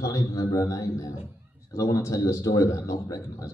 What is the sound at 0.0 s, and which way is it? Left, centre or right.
A man's voice, left.